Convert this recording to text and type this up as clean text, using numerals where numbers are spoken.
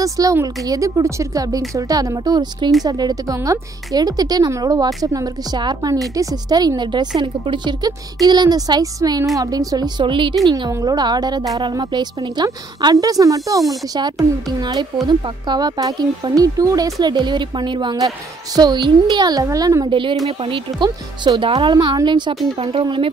ட்ரெஸ்ஸில் உங்களுக்கு எது பிடிச்சிருக்கு அப்படின்னு சொல்லிட்டு அதை மட்டும் ஒரு ஸ்க்ரீன்ஷாட் எடுத்துக்கோங்க. எடுத்துகிட்டு நம்மளோட வாட்ஸ்அப் நம்பருக்கு ஷேர் பண்ணிவிட்டு, சிஸ்டர் இந்த ட்ரெஸ் எனக்கு பிடிச்சிருக்கு, இதில் இந்த சைஸ் வேணும் அப்படின்னு சொல்லிட்டு நீங்கள் உங்களோட ஆர்டரை தாராளமாக ப்ளேஸ் பண்ணிக்கலாம். அட்ரஸை மட்டும் அவங்களுக்கு ஷேர் பண்ணி விட்டிங்கனாலே போதும், பக்காவாக பேக்கிங் பண்ணி 2 டேஸில் டெலிவரி பண்ணிடுவாங்க. ஸோ இந்தியா லெவலில் நம்ம டெலிவரியுமே பண்ணிகிட்ருக்கோம். ஸோ தாராளமாக ஆன்லைன் ஷாப்பிங் பண்ணுறவங்களுமே.